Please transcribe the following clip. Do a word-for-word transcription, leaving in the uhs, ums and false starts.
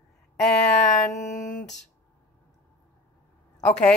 And okay.